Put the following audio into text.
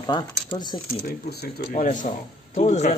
Tá? Tudo isso aqui. 100% original. Olha só. Todas.